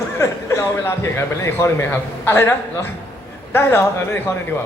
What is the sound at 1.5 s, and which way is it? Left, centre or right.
A man's voice, left.